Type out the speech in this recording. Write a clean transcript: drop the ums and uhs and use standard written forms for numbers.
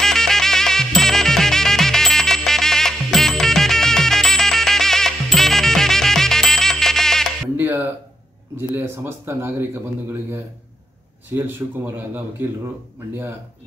ಮಂಡ್ಯ ಜಿಲ್ಲೆಯ ಸಮಸ್ತ ನಾಗರಿಕ ಬಂಧುಗಳಿಗೆ CL Shivakumar ಆದ ವಕೀಲರು, ಮಂಡ್ಯ.